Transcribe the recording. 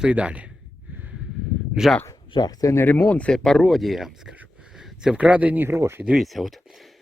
Далі. Жах, жах. Це не ремонт, це пародія, я вам скажу. Це вкрадені гроші. Дивіться, от.